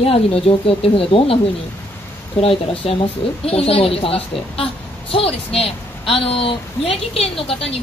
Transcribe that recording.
宮城の状況っていうふうにはどんなふうに捉えてらっしゃいます？放射能に関して。あ、そうですね。宮城県の方に。